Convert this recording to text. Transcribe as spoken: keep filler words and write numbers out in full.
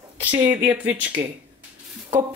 Tři větvičky.